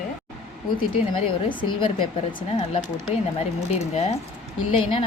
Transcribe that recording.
ஊற்றிட்டு இந்த மாதிரி ஒரு சில்வர் பேப்பர் வச்சுன்னா நல்லா போட்டு இந்த மாதிரி மூடிடுங்க. இல்லைன்னா.